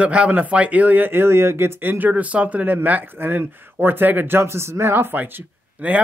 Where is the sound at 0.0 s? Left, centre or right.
Right.